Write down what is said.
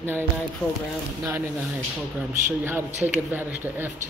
99 program, 99 program. Show you how to take advantage of the